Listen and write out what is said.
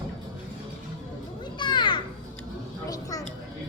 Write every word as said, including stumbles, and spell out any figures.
Burada. I can't.